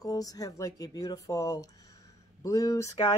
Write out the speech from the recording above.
Have like a beautiful blue sky.